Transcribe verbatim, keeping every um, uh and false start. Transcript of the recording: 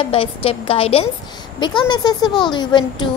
By step guidance become accessible even to.